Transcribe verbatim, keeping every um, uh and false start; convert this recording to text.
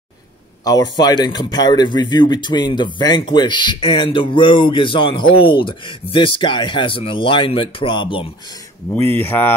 Our fight and comparative review between the Vanquish and the Rogue is on hold. This guy has an alignment problem. We have